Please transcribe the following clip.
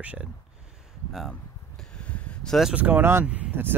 Shed. So that's what's going on. It's